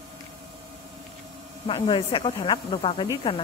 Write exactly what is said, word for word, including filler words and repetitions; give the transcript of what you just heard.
Mọi người sẽ có thể lắp được vào cái đít cần này.